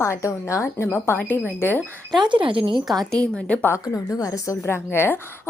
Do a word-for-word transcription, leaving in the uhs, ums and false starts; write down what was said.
பார்த்தோம்னா நம்ம பாட்டி வந்து ராஜராஜனையும் கார்த்தியும் வந்து பார்க்கணுன்னு வர சொல்கிறாங்க.